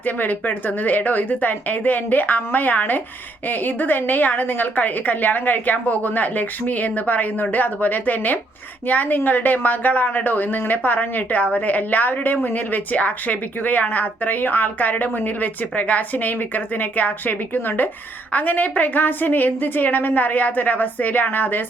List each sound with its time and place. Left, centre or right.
0.0 s speech: left